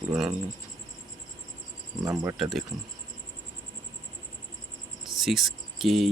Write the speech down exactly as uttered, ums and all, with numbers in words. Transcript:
পুরনো নাম্বারটা দেখুন, সিক্স কে।